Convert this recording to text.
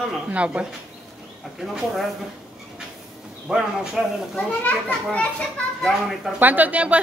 No, pues. Aquí no corre, pues. Bueno, no sé, de los que son chiquitos, pues. Ya van a necesitar. ¿Cuánto tiempo?